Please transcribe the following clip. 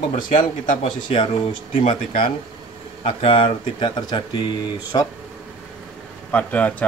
Pembersihan kita posisi harus dimatikan agar tidak terjadi short pada.